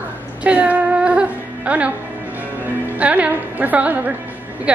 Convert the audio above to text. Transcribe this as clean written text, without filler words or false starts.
Ta-da! Oh no. Oh no, we're falling over. You got